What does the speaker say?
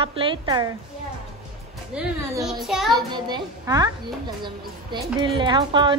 Up later. Me too. Ha? Dili, how.